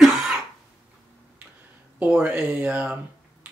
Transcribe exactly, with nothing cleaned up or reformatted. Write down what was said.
or a um,